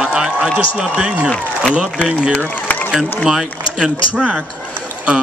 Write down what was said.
I just love being here. I love being here. And track.